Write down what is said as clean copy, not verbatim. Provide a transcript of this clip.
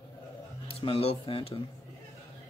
It's my little phantom.